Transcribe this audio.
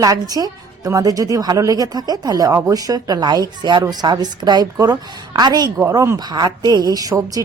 লাগছে। তোমাদের যদি ভালো লেগে থাকে তাহলে অবশ্যই একটা লাইক, শেয়ার ও সাবস্ক্রাইব করো। আর এই গরম ভাতে এই সবজি।